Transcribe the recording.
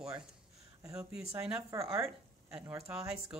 4th. I hope you sign up for art at North Hall High School.